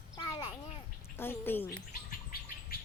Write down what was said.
ตายแหละเนี่ย ต้อยติ่ง